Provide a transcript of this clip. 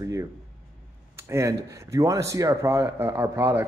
You. And if you want to see our product.